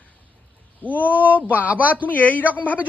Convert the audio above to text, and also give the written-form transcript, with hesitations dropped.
ও বাবা, তুমি এই রকম ভাবে।